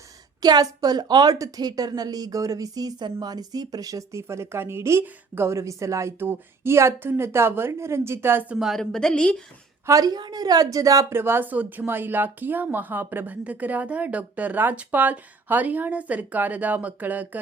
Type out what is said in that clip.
ಕ್ಯಾಸ್ಪಲ್ art ಥಿಯೇಟರ್ನಲ್ಲಿ ಗೌರವಿಸಿ, ಸನ್ಮಾನಿಸಿ, ಪ್ರಶಸ್ತಿ ಫಲಕ ನೀಡಿ ಗೌರವಿಸಲಾಯಿತು. ಈ ಅತ್ಯುನ್ನತ ವರ್ಣರಂಜಿತ ಸಮಾರಂಭದಲ್ಲಿ ಹರಿಯಾಣ ರಾಜ್ಯದ ಪ್ರವಾಸೋದ್ಯಮ ಇಲಾಖೆಯ ಮಹಾಪ್ರಬಂಧಕರಾದ ಡಾಕ್ಟರ್ ರಾಜ್ಪಾಲ್, ಹರಿಯಾಣ ಸರ್ಕಾರದ ಮಕ್ಕಳ.